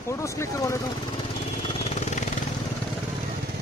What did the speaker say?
Photos click करवा लेता हूँ।